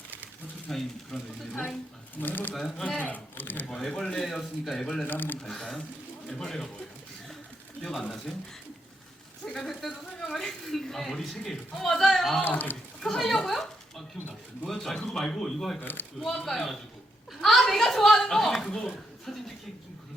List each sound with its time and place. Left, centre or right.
0.7 s speech: centre
2.2 s speech: left
2.6 s speech: centre
3.0 s speech: left
3.7 s speech: centre
5.0 s speech: left
5.4 s speech: centre
7.8 s speech: centre
9.5 s speech: centre
12.5 s speech: left
13.0 s speech: centre
14.7 s speech: centre
15.8 s speech: left
16.2 s speech: centre